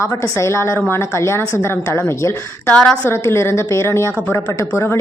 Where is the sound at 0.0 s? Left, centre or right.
Left.